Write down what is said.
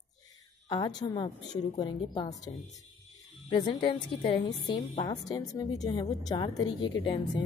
आज हम आप शुरू करेंगे past tense. Present tense की तरह ही same past tense में भी जो है वो चार तरीके के टेंस हैं।